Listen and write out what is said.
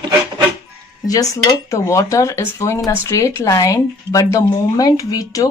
Just look, the water is flowing in a straight line, but the moment we took